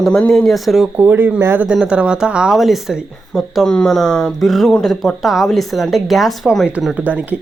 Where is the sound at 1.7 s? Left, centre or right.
Centre.